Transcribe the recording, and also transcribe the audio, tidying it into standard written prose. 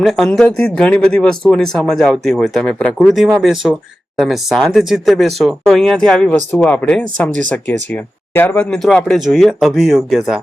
તમને અંદરથી જ ઘણી બધી વસ્તુઓની સમજ આવતી હોય. તમે પ્રકૃતિમાં બેસો, તમે શાંત ચિત્તે બેસો, તો અહીંયાથી આવી વસ્તુઓ આપણે સમજી શકીએ છીએ. ત્યારબાદ મિત્રો, આપણે જોઈએ અભિયોગ્યતા.